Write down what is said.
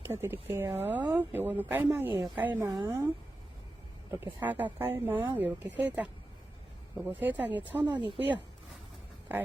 시켜드릴게요. 요거는 깔망이에요. 깔망. 이렇게 사과 깔망 이렇게 3장. 요거 3장에 1,000원이고요.